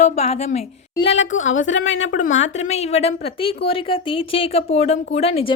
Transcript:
భాగమే. పిల్లలకు అవసరమైనప్పుడు మాత్రమే ఇవ్వడం, ప్రతి కోరిక తీర్చేయకపోవడం కూడా నిజమే.